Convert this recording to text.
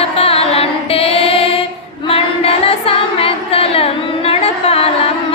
నడపాలంటే మండల సమాఖ్యలను నడపాలమ్మా.